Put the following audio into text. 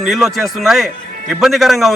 నీళ్ళు వచ్చేస్తున్నాయి, ఇబ్బందికరంగా.